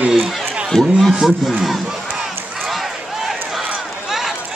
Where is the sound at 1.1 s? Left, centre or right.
Centre.